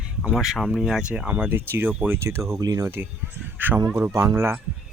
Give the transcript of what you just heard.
আমার সামনেই আছে আমাদের চিরপরিচিত হুগলি নদী। সমগ্র বাংলা।